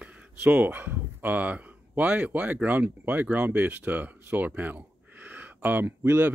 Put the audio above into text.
So why a ground-based solar panel? We live